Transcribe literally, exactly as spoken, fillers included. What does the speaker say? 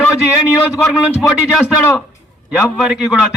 రోజు ఏ నియోజకవర్గం నుంచి పోటీ చేస్తాడో ఎవ్వరికి కూడా.